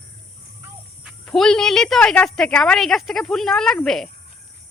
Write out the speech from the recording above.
ফুল নিলি তো ওই গাছ থেকে, আবার এই গাছ থেকে ফুল নেওয়া লাগবে?